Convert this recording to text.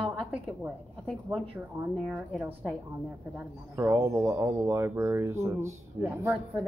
I think it would. I think once you're on there, it'll stay on there for that amount of For time. all the libraries, it's Yeah, for